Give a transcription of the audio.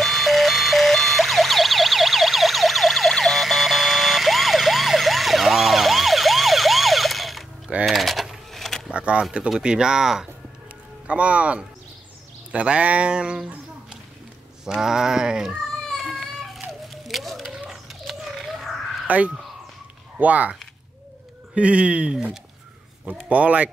Rồi. Ok. Bà con tiếp tục đi tìm nha. Come on. Tèn. Sai. Ê. Wow. Con Pollock.